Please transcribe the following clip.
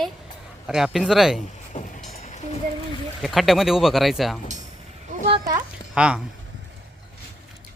अरे, हा पिंजरा आहे. पिंजर म्हणजे? ते खड्ड्यामध्ये उभा करायचा. उभा का? हां.